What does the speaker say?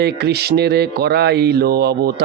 কৃষ্ণেরে করাইল অবতার।